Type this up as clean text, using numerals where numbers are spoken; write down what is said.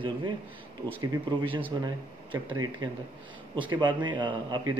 ज़रूरी है, तो उसके भी प्रोविजंस बनाए चैप्टर 8 के अंदर। उसके बाद में आप ये।